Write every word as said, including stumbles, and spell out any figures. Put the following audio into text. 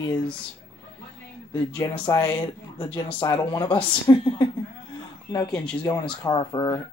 Is the genocide, the genocidal one of us. No kidding, she's going in his car for